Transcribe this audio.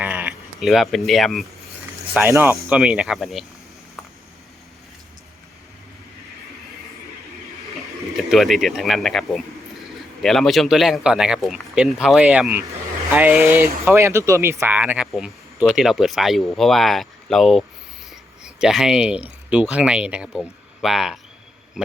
หรือว่าเป็นแอม สายนอกก็มีนะครับอันนี้ มีแต่ตัวเด็ดๆทั้งนั้นนะครับผม เดี๋ยวเรามาชมตัวแรกกันก่อนนะครับผมเป็น power amp ไอ power amp ทุกตัวมีฝานะครับผมตัวที่เราเปิดฝาอยู่ เพราะว่าเรา จะให้ดูข้างในนะครับผมว่า